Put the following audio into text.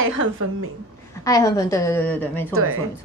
爱恨分明。爱恨分，对对对对对，没错没错没错。